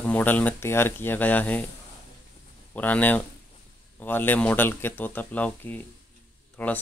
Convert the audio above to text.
Model में तैयार किया गया है। पुराने वाले मॉडल के तोता पुलाव की थोड़ा।